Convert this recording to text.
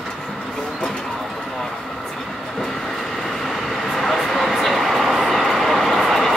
移動の意味が変わらん。次。